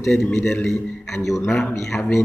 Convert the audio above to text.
Immediately, and you'll now be having.